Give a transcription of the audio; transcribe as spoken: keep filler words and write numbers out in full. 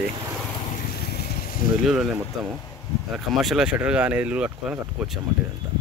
ఇల్లులోనే మొత్తము కమర్షియల్గా షటర్ కానీ ఇల్లు కట్టుకోవాలని కట్టుకోవచ్చు అన్నమాట ఇదంతా.